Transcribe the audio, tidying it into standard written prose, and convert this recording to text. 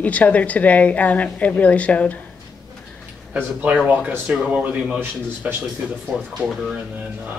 Each other today, and it really showed. As a player, walk us through what were the emotions, especially through the fourth quarter, and then